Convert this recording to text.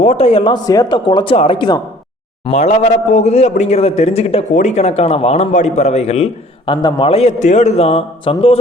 ஓட்டையெல்லாம் சேத்த குலைச்சு அடைக்குதான். மழை வரப்போகுது அப்படிங்கிறத தெரிஞ்சுக்கிட்ட கோடிக்கணக்கான வானம்பாடி பறவைகள் அந்த மழையை தேடுதான்.